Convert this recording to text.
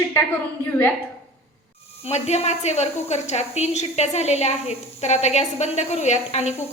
शिट्ट्या करून घेऊयात. मध्यम आचेवर कुकरच्या 3 शिट्ट्या झालेल्या आहेत. तर आता गॅस बंद करूयात आणि कुकर.